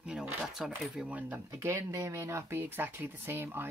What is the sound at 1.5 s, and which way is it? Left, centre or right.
Speech, right.